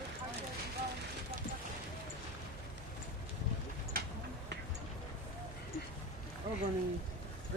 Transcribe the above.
ও Ganesh.